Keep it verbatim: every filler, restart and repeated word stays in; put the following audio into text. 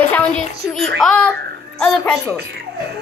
The challenge is to eat all of the pretzels.